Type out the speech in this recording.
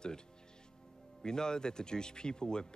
We know that the Jewish people were